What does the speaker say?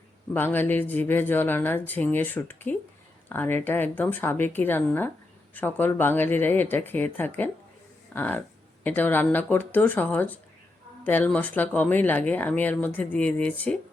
বাঙালির জিভে জল আনা ঝিঙে শুটকি। আর এটা একদম সাবেকি রান্না, সকল বাঙালিরাই এটা খেয়ে থাকেন। আর এটাও রান্না করতেও সহজ, তেল মশলা কমই লাগে। আমি এর মধ্যে দিয়ে দিয়েছি।